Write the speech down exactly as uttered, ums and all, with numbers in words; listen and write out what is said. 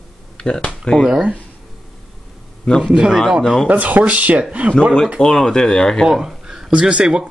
Yeah. Oh, they are? No, no, they don't. No. That's horse shit. what, No, wait. What, oh no, there they are. Here. Oh, I was gonna say what.